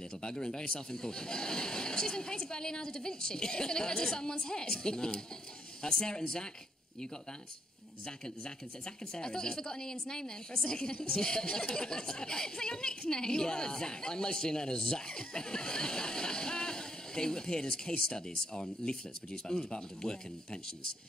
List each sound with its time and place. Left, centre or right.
0.2 s speech: left
8.0 s speech: left